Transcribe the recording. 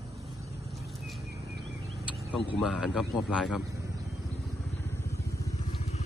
ต้องคุมอาหารครับพ่อพลายครับ